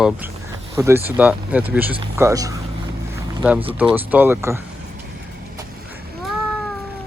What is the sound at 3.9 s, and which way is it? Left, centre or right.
Speech, centre.